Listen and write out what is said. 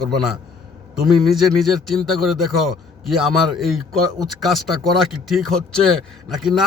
করবে না। তুমি নিজে নিজের চিন্তা করে দেখো কি আমার এই কাজটা করা কি ঠিক হচ্ছে নাকি না।